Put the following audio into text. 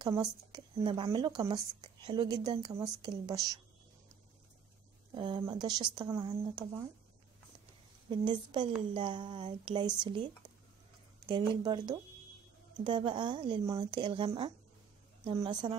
كماسك، أنا بعمله كماسك حلو جدا، كماسك للبشرة، مقدرش استغنى عنه طبعا. بالنسبة للجليسوليد جميل برضو، ده بقى للمناطق الغامقة لما مثلا.